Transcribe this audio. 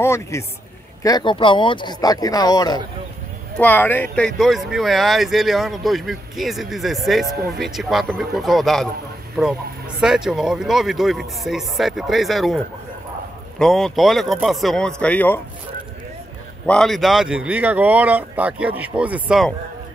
Onix. Quer comprar Onix? Está aqui na hora. 42 mil reais, ele é ano 2015 16, com 24 mil quilômetros rodados. Pronto. 7992267301. Pronto, olha como passou o Onix aí, ó. Qualidade, liga agora, tá aqui à disposição.